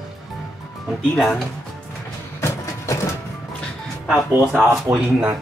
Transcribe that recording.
Kunti lang. Tapos, aapoyin.